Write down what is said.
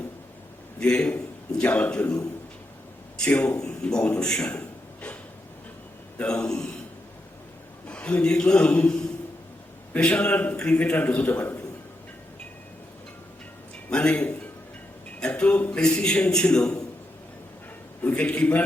যে যাওয়ার জন্য, সেও ভবতোষ শাহ। তা আমি দেখলাম পেশাদার ক্রিকেটার হতে পারত, মানে এত প্রেসিশন ছিল উইকেট কিপার।